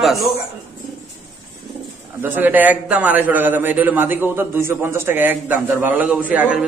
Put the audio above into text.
বাস দর্শক, এটা একদম 250 টাকা দাম। এটা হলো মাদি কবুতর, 250 টাকা একদম। যার ভালো লাগে অবশ্যই আকাশ।